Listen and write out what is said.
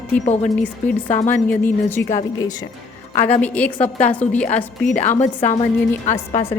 પવનની સ્પીડ સામાન્યની નજીક આવી ગઈ છે. આગામી એક સપ્તાહ સુધી આ સ્પીડ આમ જ સામાન્યની આસપાસ.